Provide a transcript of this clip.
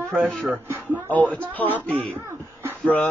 Pressure. Oh, it's Poppy from.